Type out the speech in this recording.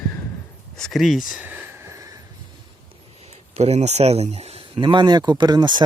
Скрізь перенаселення. Нема ніякого перенаселення.